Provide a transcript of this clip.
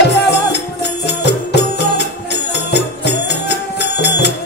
(no speech)